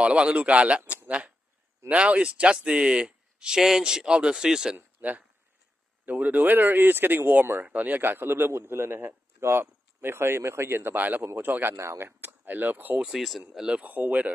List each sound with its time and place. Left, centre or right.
0.0 s speech: right
4.7 s speech: right
11.0 s speech: right
11.7 s speech: right
12.2 s speech: right
13.0 s speech: centre
13.5 s speech: centre
13.8 s speech: right